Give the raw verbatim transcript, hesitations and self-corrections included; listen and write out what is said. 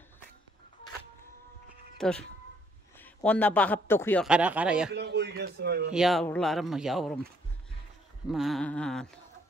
Dur. Onunla bakıp dokuyor kara karaya. Yavrularım yavrum. Aman.